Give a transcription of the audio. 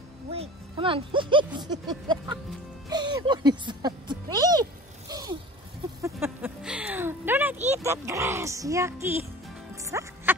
Wait. Come on. What is that? Do not eat that grass. Yucky.